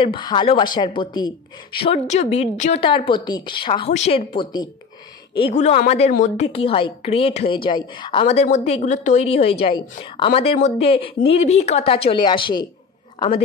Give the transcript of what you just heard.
ভালোবাসার প্রতীক, শৌর্য বীর্যতার প্রতীক, সাহসের প্রতীক। এগুলো আমাদের মধ্যে কি হয়? ক্রিয়েট হয়ে যায়, আমাদের মধ্যে এগুলো তৈরি হয়ে যায়, আমাদের মধ্যে নির্ভীকতা চলে আসে। আমাদের।